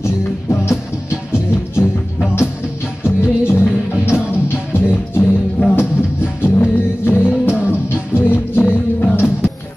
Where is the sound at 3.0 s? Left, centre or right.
Left.